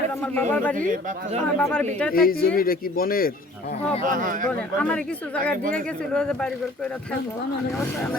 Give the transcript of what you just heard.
আমার বাবার বাড়ি, আমার বাবার ভিতরে থাকি। এই জমিটা কি বনের? হ্যাঁ, বলেন বলেন। আমার কিছু জায়গা দিয়ে গেছিল যে বাড়ি ঘর করে থাকবো, আমি অসহায়।